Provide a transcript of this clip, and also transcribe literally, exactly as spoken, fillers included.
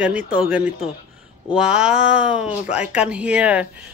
Ganito, ganito. Wow, I can hear.